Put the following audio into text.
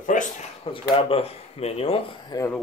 First, let's grab a manual and